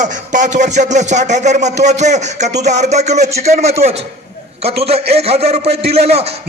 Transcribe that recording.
5 वर्षातलं 60,000 महत्वाचं का तुझं अर्धा किलो चिकन महत्वाचं का तुझं 1000 रुपये दिलेला?